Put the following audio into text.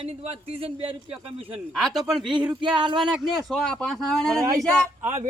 એની જ વાત થઈ છે ને 2 રૂપિયા કમિશન. આ તો પણ 20 રૂપિયા હાલવાના કે ને 100 આ પાંચ આવવાના નહીં છે. આ.